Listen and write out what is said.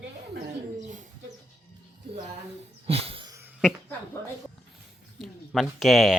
มันกินจักเถื่อ ตั้งเท่าใด มันแก่